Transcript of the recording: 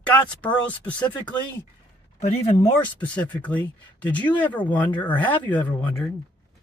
Scottsboro specifically, but even more specifically, did you ever wonder, or have you ever wondered,